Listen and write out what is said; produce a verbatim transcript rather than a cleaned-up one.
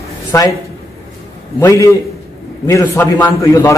सायद मैले मेरो स्वाभिमानको यो लडाईँ।